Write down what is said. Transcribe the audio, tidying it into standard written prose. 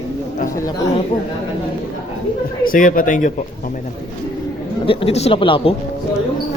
Sila Lapu-Lapu. Sige po, thank you po. Mamaya na. Dito sila Lapu-Lapu?